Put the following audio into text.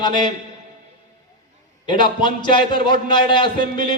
এখানে এটা পঞ্চায়েতের ভোট না, এটা অ্যাসেম্বলি।